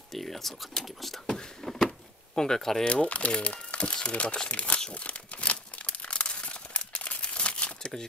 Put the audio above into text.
っていうやつを買ってきました。今回カレーを、シングルパックしてみましょう。着。